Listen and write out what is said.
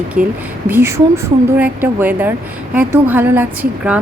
বিকেল, ভীষণ সুন্দর একটা ওয়েদার, এত ভালো লাগছে। গ্রাম।